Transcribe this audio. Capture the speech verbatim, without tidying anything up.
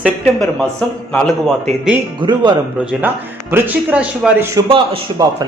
September మాసం నాలుగవ తేదీ గురువారం రోజున వృశ్చిక రాశి వారి శుభ అశుభ.